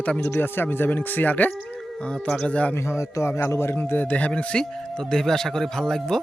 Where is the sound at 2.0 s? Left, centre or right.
Left.